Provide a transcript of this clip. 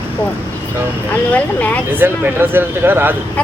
పోం. అందువల్ల maximum result, better result కూడా రాదు.